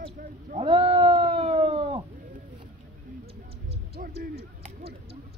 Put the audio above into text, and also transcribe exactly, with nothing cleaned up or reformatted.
Alo!